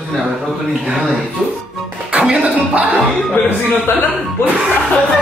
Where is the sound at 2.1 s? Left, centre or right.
Right.